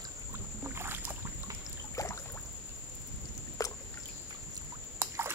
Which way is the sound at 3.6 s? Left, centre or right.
Left.